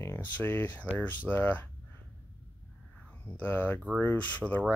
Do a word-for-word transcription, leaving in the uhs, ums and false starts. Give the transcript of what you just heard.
You can see there's the, the grooves for the